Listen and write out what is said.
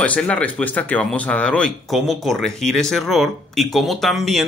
Esa es la respuesta que vamos a dar hoy, cómo corregir ese error y cómo también